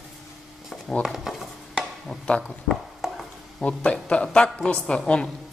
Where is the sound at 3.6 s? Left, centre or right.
Left.